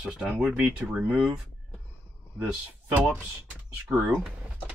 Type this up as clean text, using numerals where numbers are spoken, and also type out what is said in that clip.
Done would be to remove this Phillips screw.